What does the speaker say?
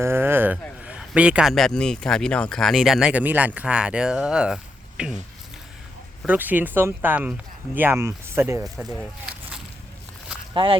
อ บรรยากาศแบบนี้ค่ะพี่น้องค่ะนี่ด้านในก็มีร้านค้าเด้อ ลูกชิ้นส้มตำยำเสดอเสดอ ได้อะไร